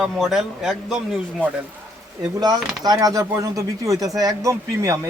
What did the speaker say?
Model একদম news model, এগুলা 4000 পর্যন্ত বিক্রি হইতেছে, একদম প্রিমিয়াম।